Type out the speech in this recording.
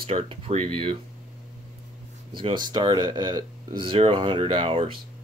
Start the preview. It's going to start at 0 hours.